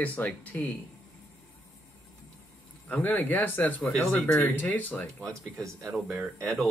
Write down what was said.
Tastes like tea. I'm gonna guess that's what elderberry tastes like. Well, that's because elderberry.